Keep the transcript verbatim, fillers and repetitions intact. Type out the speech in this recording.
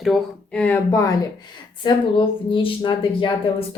трьох балів. Це було в ніч на дев'яте листопада.